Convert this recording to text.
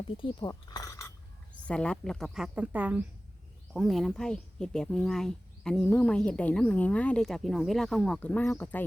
วิธีเพาะ สลัดแล้วก็ผักต่างๆ ของแม่ลำไพเฮ็ดแบบง่ายๆ อันนี้มือใหม่เฮ็ดได้นำง่ายๆเด้อจ้าพี่น้องเวลาเขางอกขึ้นมาเราก็ใส่